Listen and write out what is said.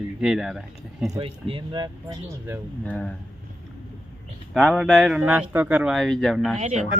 કર્યા રાખે. કોઈ ધ્યાન રાખવાનું જવું. હા, ચાલો ડાયરો, નાસ્તો કરવા આવી જાવ નાસ્તો.